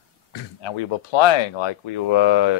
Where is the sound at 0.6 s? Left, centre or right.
Left.